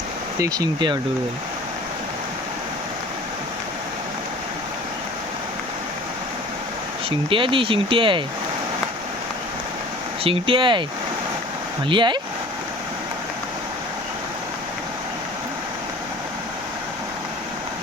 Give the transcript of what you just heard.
ते एक शिंगटी आहे वाटतं. शिंगटी आहे ती, शिंगटी आहे, शिंगटी आहे, मली आहे.